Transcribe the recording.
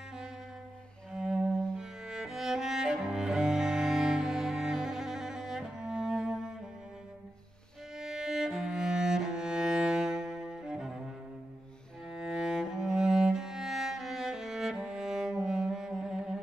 (no speech)